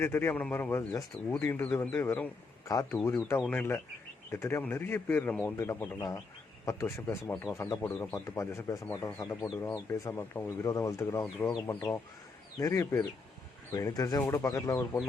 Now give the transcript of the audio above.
இது தெரியாமல் நம்ம ஜஸ்ட் ஊதின்றது வந்து வெறும் காற்று ஊதி விட்டால் ஒன்றும் இல்லை. இது தெரியாமல் நிறைய பேர் நம்ம வந்து என்ன பண்ணுறோன்னா, 10 வருஷம் பேச மாட்டோம், சண்டை போட்டுக்கிறோம். 10-15 வருஷம் பேச மாட்டோம், சண்டை போட்டுக்கிறோம், பேச மாட்டோம், விரோதம் வளர்த்துக்கிறோம், துரோகம் பண்ணுறோம். நிறைய பேர். இப்போ எனக்கு தெரிஞ்சவங்க கூட பக்கத்தில் ஒரு பொண்ணு.